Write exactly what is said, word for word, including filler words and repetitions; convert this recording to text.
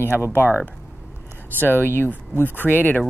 You have a barb. So you've, we've created a